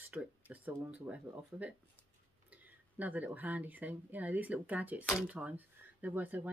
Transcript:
Strip the thorns or whatever off of it. Another little handy thing, you know, these little gadgets, sometimes they're worth their weight.